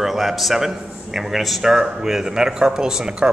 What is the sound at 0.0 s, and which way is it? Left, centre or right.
A man's voice, centre.